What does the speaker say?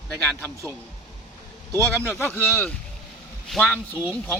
ในการทำทรง ตัวกำหนดก็คือ ความสูงของ